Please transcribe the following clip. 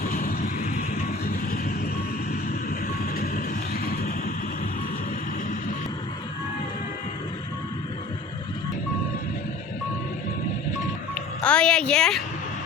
Oh, yeah.